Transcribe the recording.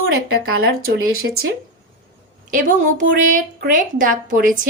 একটা কালার চলে এসেছে এবং উপরে ক্র্যাক দাগ পড়েছে।